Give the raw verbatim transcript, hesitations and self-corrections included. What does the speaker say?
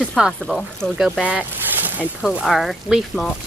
As possible, we'll go back and pull our leaf mulch.